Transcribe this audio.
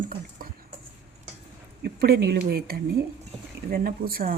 కలుపుకుందాం. ఇప్పుడే నీళ్ళు పోయొద్దండి. వెన్నపూస.